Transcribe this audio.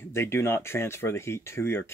They do not transfer the heat to your